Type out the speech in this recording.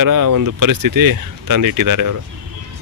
ಒಂದು ಪರಿಸ್ಥಿತಿ ತಂದಿಟ್ಟಿದ್ದಾರೆ ಅವರು.